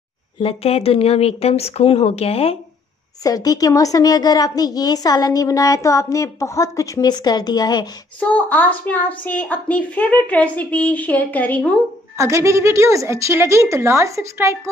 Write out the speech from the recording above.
लगता है दुनिया में एकदम सुकून हो गया है। सर्दी के मौसम में अगर आपने ये सालन नहीं बनाया तो आपने बहुत कुछ मिस कर दिया है। आज मैं आपसे अपनी favourite recipe share कर रही हूँ। अगर मेरी वीडियोस अच्छी लगी तो लाल सब्सक्राइब को।